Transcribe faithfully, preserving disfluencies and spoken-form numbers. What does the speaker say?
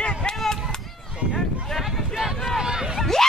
Yeah!